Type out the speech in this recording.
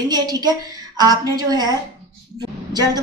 ठीक है, आपने जो है जल्द।